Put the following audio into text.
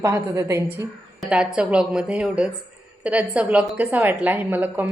पाहत होत्या त्यांची. आता आजच्या ब्लॉगमध्ये एवढंच. तर आजचा ब्लॉग कसा वाटला आहे मला कॉमेंट.